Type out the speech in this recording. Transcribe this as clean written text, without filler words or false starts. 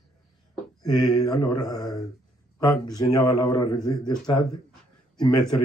E allora qua bisognava lavorare d'estate, di mettere.